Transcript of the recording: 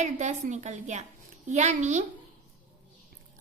10 निकल गया, यानी।